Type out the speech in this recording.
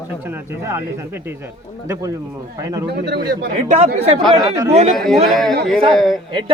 Section వచ్చేసి holidays అని పెట్టేశారు. అంటే కొంచెం పైన రోడ్డు మీద హెడ్ ఆఫీస్ ఎప్పుడు? హెడ్.